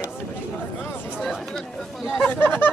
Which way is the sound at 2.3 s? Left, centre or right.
Left.